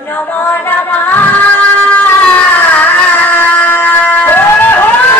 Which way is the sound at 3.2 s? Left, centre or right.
Left.